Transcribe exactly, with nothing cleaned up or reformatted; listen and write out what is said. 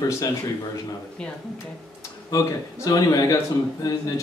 First century version of it. Yeah, okay. Okay, so anyway, I got some, uh,